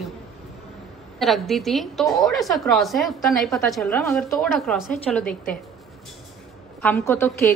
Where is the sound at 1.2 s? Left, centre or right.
Centre.